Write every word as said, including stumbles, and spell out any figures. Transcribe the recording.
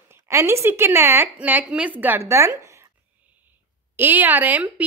N E C K neck, neck means गर्दन। A R M P.